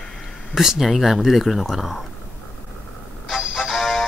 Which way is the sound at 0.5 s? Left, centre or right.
Centre.